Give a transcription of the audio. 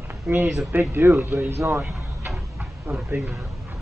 I mean, he's a big dude, but he's not a big man.